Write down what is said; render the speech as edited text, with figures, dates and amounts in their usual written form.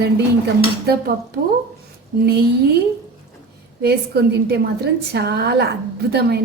అండి. ఇంకా ముద్దపప్పు నెయ్యి వేసుకొని తింటే మాత్రం చాలా అద్భుతమైన.